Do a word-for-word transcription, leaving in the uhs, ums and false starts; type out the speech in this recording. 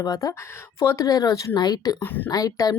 తర్వాత fourth day రోజు night night time.